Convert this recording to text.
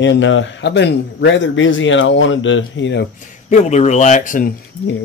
And I've been rather busy, and I wanted to, you know, be able to relax and, you know,